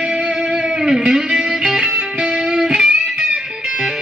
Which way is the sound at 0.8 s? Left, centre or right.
Centre.